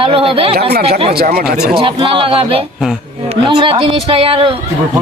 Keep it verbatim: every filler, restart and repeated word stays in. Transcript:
ভালো হবে। ঢাকনা, ঢাকনা আছে, আমার ঢাকনা। ঝাপনা লাগাবে, নোংরা জিনিসটা আর।